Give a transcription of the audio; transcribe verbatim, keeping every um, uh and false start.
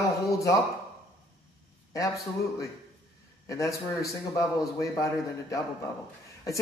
Holds up? Absolutely. And that's where a single bevel is way better than a double bevel. I'd say.